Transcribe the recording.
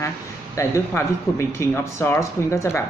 แต่ด้วยความที่คุณเป็น King of Swords คุณก็จะแบบ